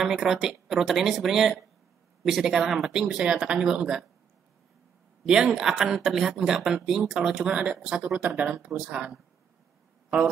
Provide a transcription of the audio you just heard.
Mikrotik router ini sebenarnya bisa dikatakan penting, bisa dikatakan juga enggak. Dia akan terlihat enggak penting kalau cuma ada satu router dalam perusahaan. Kalau